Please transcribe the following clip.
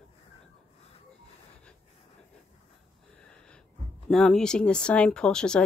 Now I'm using the same pot as I